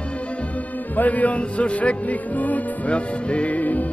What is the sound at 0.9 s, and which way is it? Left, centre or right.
Music, left.